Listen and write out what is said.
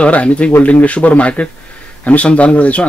हामी चाहिँ golden gate super market हामी सञ्चालन गर्दैछौँ।